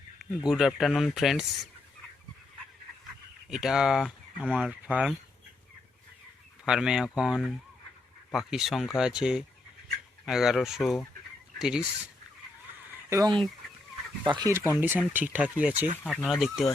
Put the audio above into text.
Good afternoon friends, এটা আমার farm. ফার্মে এখন পাখির সংখ্যা আছে 1130 এবং পাখির কন্ডিশন ঠিকঠাকই আছে, আপনারা দেখতে পাচ্ছেন।